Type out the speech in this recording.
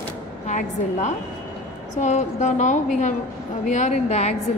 Axilla. So now we are in the axilla.